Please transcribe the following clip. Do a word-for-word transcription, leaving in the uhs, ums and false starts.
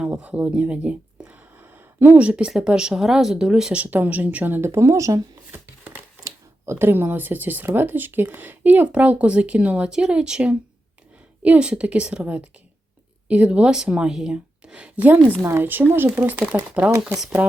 В холодній воді. Ну, вже після першого разу дивлюся, що там вже нічого не допоможе. Отримала ці серветочки, і я в пралку закинула ті речі, і ось такі серветки. І відбулася магія. Я не знаю, чи може просто так пралка справилася.